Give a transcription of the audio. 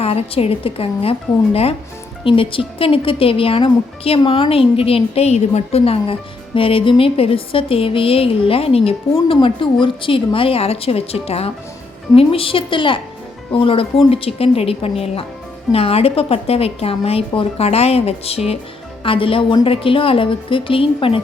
அரைச்சி எடுத்துக்கங்க பூண்டை. இந்த சிக்கனுக்கு தேவையான முக்கியமான இன்க்ரீடியண்ட்டே இது மட்டும்தாங்க, வேறு எதுவுமே பெருசாக தேவையே இல்லை. நீங்கள் பூண்டு மட்டும் உரித்து இது மாதிரி அரைச்சி வச்சுட்டா நிமிஷத்தில் உங்களோட பூண்டு சிக்கன் ரெடி பண்ணிடலாம். நான் அடுப்பை பற்ற வைக்காமல் இப்போ ஒரு கடாயை வச்சு அதில் 1.5 கிலோ அளவுக்கு க்ளீன் பண்ண.